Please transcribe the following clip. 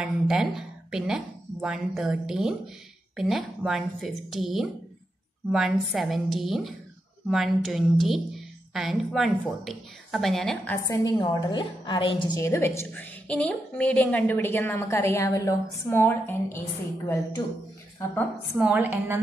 110, പിന്നെ 113, പിന്നെ 115, 117, 120 and 140. അപ്പം ഞാൻ അസെൻഡിങ് ഓർഡറിൽ അറേഞ്ച് ചെയ്ത് വെച്ചു. ഇനിയും മീഡിയൻ കണ്ടുപിടിക്കാൻ നമുക്കറിയാമല്ലോ, small n is equal to, അപ്പം സ്മോൾ എൻ.